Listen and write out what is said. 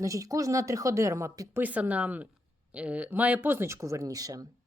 Значить, кожна триходерма підписана, має позначку, верніше.